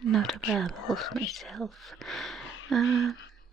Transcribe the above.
Not a werewolf myself.